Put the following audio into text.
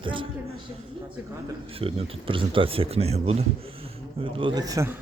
Сьогодні тут презентація книги буде відбудеться.